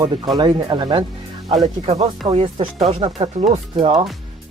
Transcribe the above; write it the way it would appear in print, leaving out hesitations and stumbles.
Kolejny element, ale ciekawostką jest też to, że na przykład lustro.